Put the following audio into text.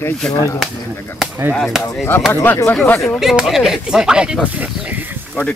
हाँ, बस, बस, बस, बस। बस, बस, बस।